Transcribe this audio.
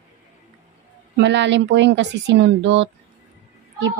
Malalim po yun kasi sinundot. Di po.